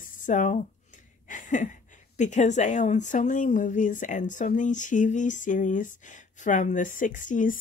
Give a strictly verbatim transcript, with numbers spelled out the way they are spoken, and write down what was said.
So, because I own so many movies and so many T V series from the sixties,